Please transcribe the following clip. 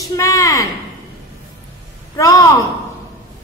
Man. Wrong.